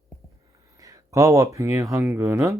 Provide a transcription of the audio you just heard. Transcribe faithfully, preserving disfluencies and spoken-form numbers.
가와 평행한 거는.